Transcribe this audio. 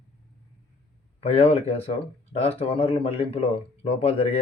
పయ్యావుల కేశవ్ రాష్ట్ర వనరుల మళ్లింపులో లోపాలు జరిగాయని.